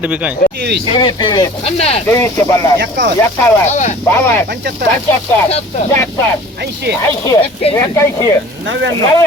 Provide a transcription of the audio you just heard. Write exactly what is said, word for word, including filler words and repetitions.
B काय? तेवीस. तेवीस, तेवीस, तेवीसशे पन्नास, एकावन्न, एकावन्न, बावन्न, पंच्याहत्तर, पंच्याहत्तर, शहात्तर, ऐंशी, ऐंशी, एक्याऐंशी, नव्याण्णव.